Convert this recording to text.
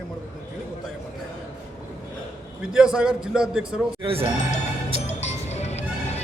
ಮಾಡಬೇಕು ಅಂತೇಳಿ ಒತ್ತಾಯ ಮಾಡ್ತಾ ಇದ್ದೀವಿ. ವಿದ್ಯಾಸಾಗರ್ ಜಿಲ್ಲಾಧ್ಯಕ್ಷರು. ಹೇಳಿ ಸರ್.